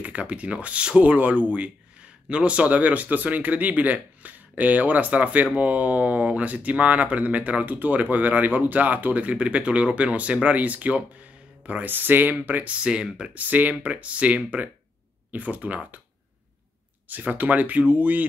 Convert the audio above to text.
Che capitino solo a lui. Non lo so, davvero, situazione incredibile. Ora starà fermo una settimana, metterà il tutore, poi verrà rivalutato. Ripeto, l'europeo non sembra a rischio, però è sempre, sempre, sempre, sempre infortunato. Si è fatto male più lui.